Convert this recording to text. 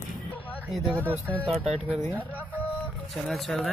ये देखो दोस्तों, तार टाइट कर दिया, चैनल चल रहा है।